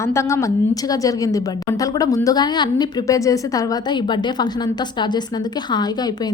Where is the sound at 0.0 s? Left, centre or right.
Centre.